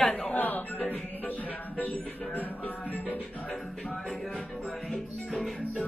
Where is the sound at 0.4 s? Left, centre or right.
Left.